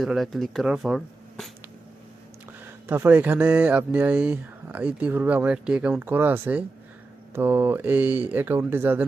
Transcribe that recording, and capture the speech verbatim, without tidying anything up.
Click করার পর তারপর এখানে আপনি ইতিপূর্বে আমার একটি অ্যাকাউন্ট করা আছে, তো এই অ্যাকাউন্টে যাদের।